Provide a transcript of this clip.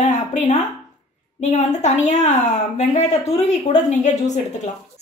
அப்படின்னா நீங்கள் வந்து தனியாக வெங்காயத்தை துருவி கூட நீங்கள் ஜூஸ் எடுத்துக்கலாம்.